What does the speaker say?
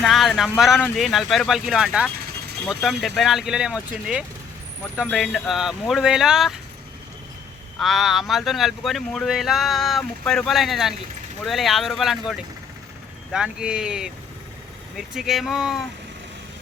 Number 1 ఉంది, 40 రూపాయల kilo అంట. మొత్తం 74 కిలోలు ఏమో వచ్చింది. మొత్తం 3000 ఆ అమ్మాలతో కలుపుకొని 3030 రూపాయలు అయినాయి దానికి. 3050 రూపాయలు అనుకోండి. దానికి మిర్చికేమో.